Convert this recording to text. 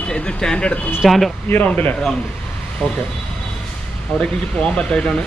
ഇത് standard. Standard ഈ റൗണ്ടിലെ? Round. Okay, അവിടേക്ക് എനിക്ക് പോകാൻ പറ്റായിട്ടാണ്.